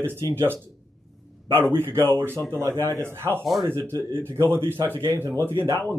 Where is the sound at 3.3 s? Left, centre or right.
Right.